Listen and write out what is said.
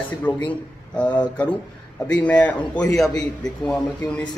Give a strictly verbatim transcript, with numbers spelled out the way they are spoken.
ऐसी ब्लॉगिंग करूँ। अभी मैं उनको ही अभी देखूँगा, मतलब कि उन्हीं से।